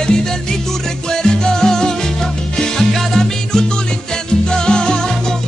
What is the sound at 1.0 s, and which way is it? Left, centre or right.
Salsa music, centre.